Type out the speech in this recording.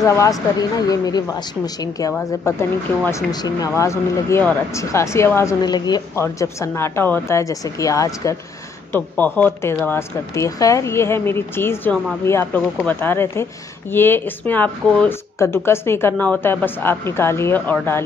आवाज़ कर रही है ना, ये मेरी वॉशिंग मशीन की आवाज़ है। पता नहीं क्यों वॉशिंग मशीन में आवाज़ होने लगी है और अच्छी खासी आवाज़ होने लगी है। और जब सन्नाटा होता है जैसे कि आजकल, तो बहुत तेज़ आवाज़ करती है। खैर, ये है मेरी चीज़ जो हम अभी आप लोगों को बता रहे थे। ये इसमें आपको कद्दूकस नहीं करना होता है, बस आप निकालिए और डालिए।